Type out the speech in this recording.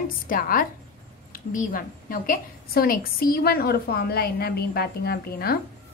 Star B1. Okay, so next C1 ஓட formula என்ன அப்படின்னு பார்த்தீங்க அப்படின்னா,